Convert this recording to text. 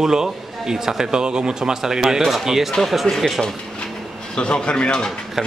Y se hace todo con mucho más alegría y corazón. ¿Y esto, Jesús, qué son? Estos son germinados.